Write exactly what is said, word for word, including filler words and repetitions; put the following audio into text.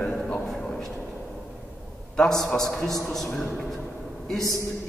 Welt aufleuchtet. Das, was Christus wirkt, ist